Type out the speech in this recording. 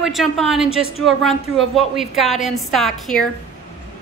Would jump on and just do a run through of what we've got in stock here.